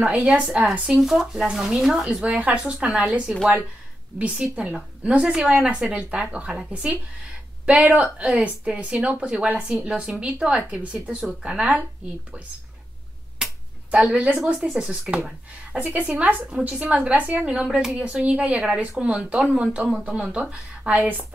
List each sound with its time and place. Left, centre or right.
0.0 s a woman's voice: right
0.5 s a woman's voice: centre
2.2 s a woman's voice: right
4.4 s a woman's voice: centre
13.8 s a woman's voice: centre
21.0 s a woman's voice: right